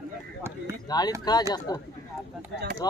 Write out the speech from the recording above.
जाळीत खेळा जास्त.